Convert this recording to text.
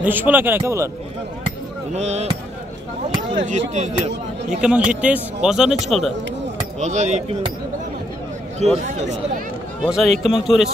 Nechi pul ekan aka bular? Buni 2700 deyapti. 2700. Bozor nechi qildi? Bozor 2400 so'radi. Bozor 2400.